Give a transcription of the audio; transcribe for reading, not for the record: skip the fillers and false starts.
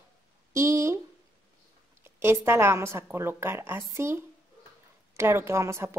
Y esta la vamos a colocar así. Claro que vamos a